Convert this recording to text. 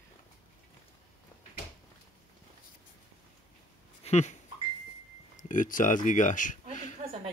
500 gigás.